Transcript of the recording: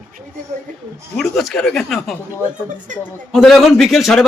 বুড়ো কোচ কেন কেন? আমাদের এখন বিকেল সাড়ে।